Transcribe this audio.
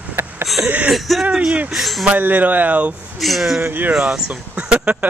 Oh, you, my little elf. You're awesome.